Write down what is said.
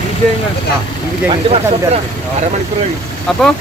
അരമണിക്കൂർ കഴിയും. അപ്പോൾ.